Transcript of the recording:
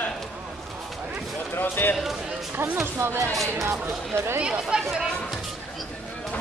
Kannast smá við hann hérna með rauða bakið.